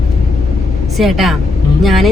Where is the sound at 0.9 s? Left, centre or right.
Centre.